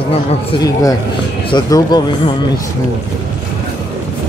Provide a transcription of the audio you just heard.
Znamo se ide sa dugovima, mislim.